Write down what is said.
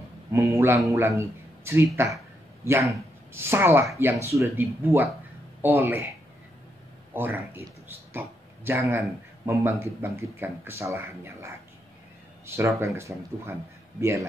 Mengulang-ulangi cerita yang salah yang sudah dibuat oleh orang itu. Stop, jangan membangkit-bangkitkan kesalahannya lagi. Saudara yang kasih dalam Tuhan, biarlah.